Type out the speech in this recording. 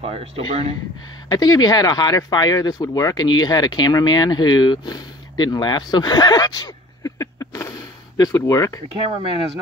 Fire still burning? I think if you had a hotter fire, this would work, and you had a cameraman who didn't laugh so much, this would work. The cameraman has no